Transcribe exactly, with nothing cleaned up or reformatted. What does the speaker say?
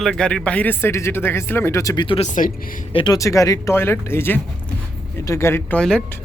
গাড়ির বাইরের সাইডে যেটা দেখাইছিলাম, এটা হচ্ছে ভিতরের সাইড। এটা হচ্ছে গাড়ির টয়লেট, এই যে এটা গাড়ির টয়লেট।